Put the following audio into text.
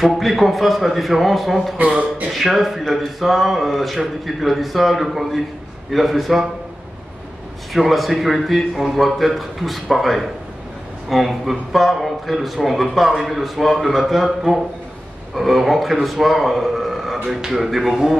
Faut plus qu'on fasse la différence entre chef, il a dit ça, chef d'équipe, il a dit ça, le conduc, il a fait ça. Sur la sécurité, on doit être tous pareils. On ne veut pas rentrer le soir, on ne veut pas arriver le soir, le matin, pour rentrer le soir avec des bobos.